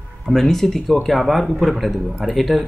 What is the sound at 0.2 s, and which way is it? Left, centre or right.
Speech, centre.